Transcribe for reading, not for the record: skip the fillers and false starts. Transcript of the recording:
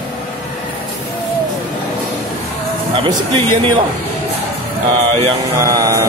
Basically yang ni lah yang.